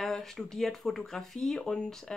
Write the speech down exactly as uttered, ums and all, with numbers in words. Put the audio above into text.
Er studiert Fotografie und